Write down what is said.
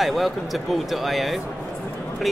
Hi, welcome to board.io.